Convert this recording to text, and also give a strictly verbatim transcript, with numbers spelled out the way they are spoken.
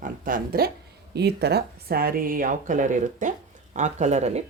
ಅಂತ ಅಂದರೆ ಈ ಥರ ಸ್ಯಾರಿ ಯಾವ ಕಲರ್ ಇರುತ್ತೆ ಆ ಕಲರಲ್ಲಿ.